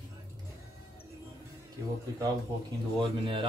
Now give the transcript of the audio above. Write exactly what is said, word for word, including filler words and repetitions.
Aqui eu vou aplicar um pouquinho do óleo mineral.